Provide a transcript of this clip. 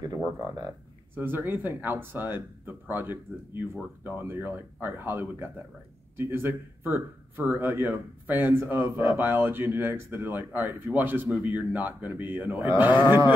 Get to work on that. So is there anything outside the project that you've worked on that you're like, all right, Hollywood got that right? Is there, for you know, fans of biology and genetics that are like, all right, if you watch this movie, you're not going to be annoyed by it?